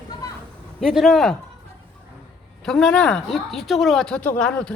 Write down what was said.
얘들아, 경란아, 이쪽으로 와. 저쪽으로 안으로 들어.